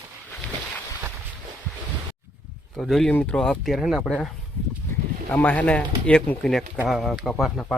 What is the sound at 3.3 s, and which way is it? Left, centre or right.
Speech, centre.